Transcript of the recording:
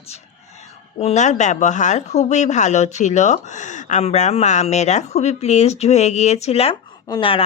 ওনার ব্যবহার খুবই ভালো ছিল। আমরা মা মেয়েরা খুবই প্লিজড হয়ে গিয়েছিলাম। ওনার।